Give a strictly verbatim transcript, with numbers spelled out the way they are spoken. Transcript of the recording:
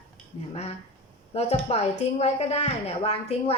เนี่ยมาเราจะปล่อยทิ้งไว้ก็ได้เนี่ยวางทิ้งไว้